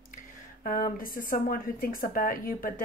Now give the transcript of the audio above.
This is someone who thinks about you but